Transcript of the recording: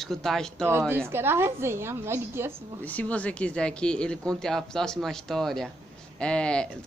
Escutar a história. Eu disse que era resenha, mais do que a sua. Se você quiser que ele conte a próxima história,